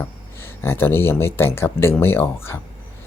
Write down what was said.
ตอนนี้ยังไม่แต่งครับดึงไม่ออกครับ